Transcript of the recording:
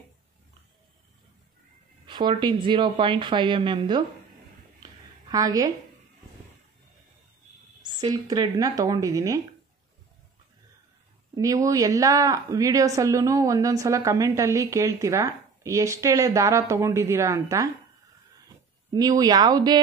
14 0.5 mmದು. ಹಾಗೆ ಸಿಲ್ಕ್ ಥ್ರೆಡ್ನ ತೊಗೊಂಡಿದ್ದೀನಿ. ನೀವು ಎಲ್ಲ ವೀಡಿಯೋಸಲ್ಲೂ ಒಂದೊಂದು ಸಲ ಕಮೆಂಟಲ್ಲಿ ಕೇಳ್ತೀರಾ ಎಷ್ಟೆಳೆ ದಾರ ತೊಗೊಂಡಿದ್ದೀರಾ ಅಂತ. ನೀವು ಯಾವುದೇ